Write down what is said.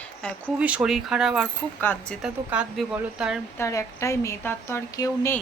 খুবই শরীর খারাপ আর খুব কাঁদছে। তা তো কাঁদবে বলো, তার একটাই মেয়ে, তার তো আর কেউ নেই।